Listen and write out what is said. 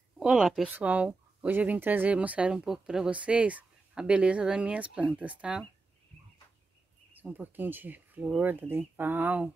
Olá, pessoal. Hoje eu vim trazer, mostrar um pouco para vocês a beleza das minhas plantas, tá? Um pouquinho de flor da Denfal.